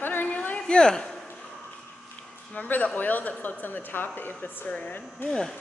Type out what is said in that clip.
Butter in your life? Yeah. Remember the oil that floats on the top that you have to stir in? Yeah.